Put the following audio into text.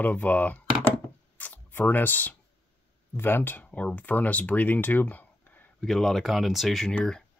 Of furnace vent or furnace breathing tube. We get a lot of condensation here.